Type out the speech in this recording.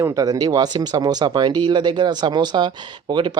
ఉంటుందండి వాసిం సమోసా పాయింట్. వీళ్ళ దగ్గర సమోసా ఒకటి.